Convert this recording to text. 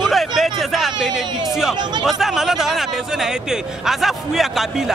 Mbula ebeti, eza ya bénédiction. Osala Malonda wana besoin na ye te, aza fruit ya Kabila.